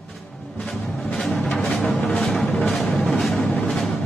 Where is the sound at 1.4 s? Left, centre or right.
Left.